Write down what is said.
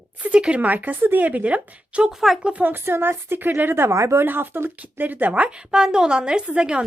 sticker markası diyebilirim. Çok farklı fonksiyonel stickerları da var. Böyle haftalık kitleri de var. Ben de olanları size gönderdim.